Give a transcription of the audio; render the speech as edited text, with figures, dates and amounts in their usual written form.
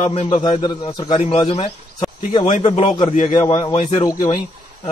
Member था इधर, सरकारी मुलाजिम है, ठीक है, वहीं पे ब्लॉक कर दिया गया, वहीं से रोके वहीं।